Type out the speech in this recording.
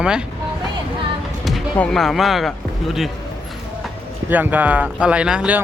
ไหม หมอกหนามากอะดูดิ อย่างกับอะไรนะเรื่อง